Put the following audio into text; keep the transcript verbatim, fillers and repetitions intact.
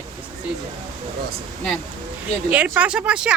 এই যে নেন, দিয়ে দিলাম। এর পাশাপাশি।